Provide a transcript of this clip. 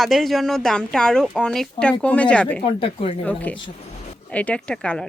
তাদের জন্য দামটা আরো অনেকটা কমে যাবে। কন্টাক্ট করে নেবেন। ওকে, এটা একটা কালার।